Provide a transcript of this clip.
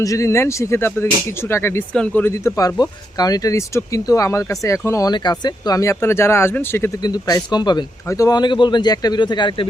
যদি নেন সেক্ষেত্রে আপনাদেরকে কিছু টাকা ডিসকাউন্ট করে দিতে পারবো, কারণ এটার স্টক কিন্তু আমার কাছে এখনও অনেক আছে। তো আমি আপনারা যারা আসবেন সেক্ষেত্রে কিন্তু প্রাইস কম পাবেন। হয়তো বা অনেকে বলবেন যে একটা ভিডিও থেকে আরেকটা।